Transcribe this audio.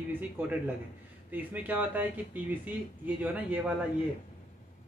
PVC coated लगे। तो इसमें क्या होता है कि PVC ये जो है ना, ये वाला ये।